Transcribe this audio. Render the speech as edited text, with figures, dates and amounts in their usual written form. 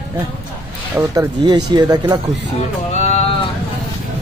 હવે અત્યારે જઈએ છીએ તો કેટલા ખુશ છીએ.